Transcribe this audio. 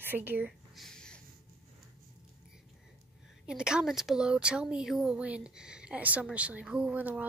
Figure. In the comments below, tell me who will win at SummerSlam. Who will win the Raw